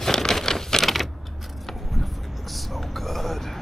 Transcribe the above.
Oh, that food looks so good.